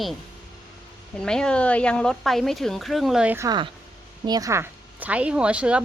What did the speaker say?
เห็นไหมเอ่ยยังลดไปไม่ถึงครึ่งเลยค่ะ นี่ค่ะ ใช้หัวเชื้อ